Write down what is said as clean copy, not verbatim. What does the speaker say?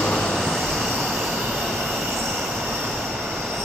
(no speech)